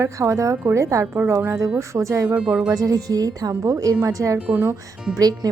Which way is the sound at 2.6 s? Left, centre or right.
Right.